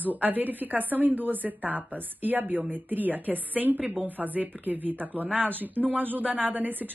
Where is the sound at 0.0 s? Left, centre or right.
Right.